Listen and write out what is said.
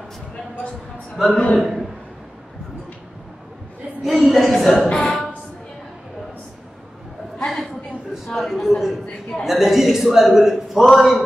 ممنوع الا إذا هل خديها في الشهر مثلا زي كده؟ لما يجي لك سؤال يقول لك find.